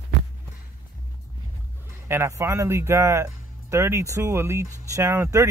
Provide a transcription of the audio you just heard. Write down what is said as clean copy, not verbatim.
And I finally got 32 Elite Challenge,